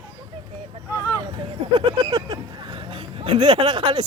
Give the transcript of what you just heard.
Hindi na nakalis.